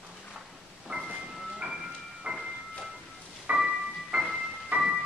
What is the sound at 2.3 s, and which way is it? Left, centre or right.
Music, centre.